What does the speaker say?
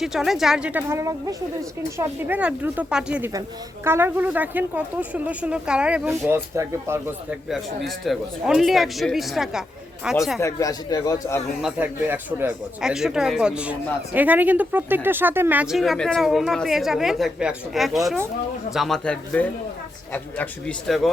চলে। যার যেটা ভালো লাগবে শুধু স্ক্রিনশট দিবেন আর দ্রুত পাঠিয়ে দিবেন। কালারগুলো দেখেন কত সুন্দর সুন্দর কালার এবং গজ থাকবে, পার গজ থাকবে 120 টাকা গজ। অনলি 120 টাকা। আচ্ছা, গজ থাকবে 80 টাকা গজ, আর রুনা থাকবে 100 টাকা গজ। 100 টাকা গজ। এখানে কিন্তু প্রত্যেকটার সাথে ম্যাচিং আপনারা ওড়না পেয়ে যাবেন। থাকবে 100 টাকা গজ, জামা থাকবে 120 টাকা গজ।